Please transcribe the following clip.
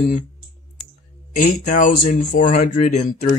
8,430.